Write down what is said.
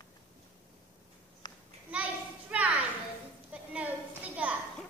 Nice try, Moses, but no cigar.